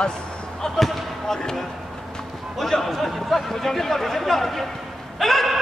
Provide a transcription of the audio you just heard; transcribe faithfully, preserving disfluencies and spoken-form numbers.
Hocam, sakin, sakin. Hocam, hocam. Evet.